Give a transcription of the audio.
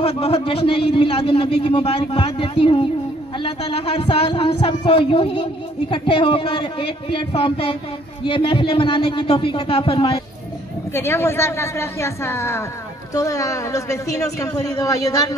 बहुत बहुत जश्न ईद मिलादुन्नबी की मुबारकबाद देती हूँ। अल्लाह ताला हर साल हम सबको यूं ही इकट्ठे होकर एक प्लेटफॉर्म पे ये महफिलें मनाने की तौफीक अता फरमाए। Queríamos dar las gracias a todos los vecinos que han podido ayudarnos.